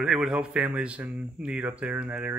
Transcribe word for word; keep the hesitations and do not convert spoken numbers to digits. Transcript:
It would help families in need up there in that area.